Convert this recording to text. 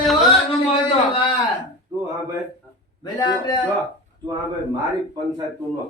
તું હા ભાઈ. ભલે આપણે તું હા ભાઈ, મારી પંચાયત તું ન.